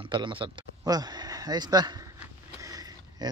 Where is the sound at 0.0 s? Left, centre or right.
Centre.